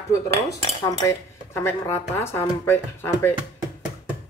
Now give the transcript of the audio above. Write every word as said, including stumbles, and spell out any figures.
Aduk terus sampai sampai merata, sampai sampai.